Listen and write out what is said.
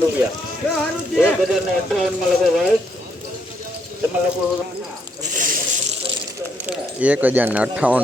રૂપિયા. 1058માં લખો ભાઈ, તમે લખો. 1058.